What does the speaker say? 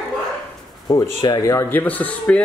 Oh, it's shaggy. All right, give us a spin.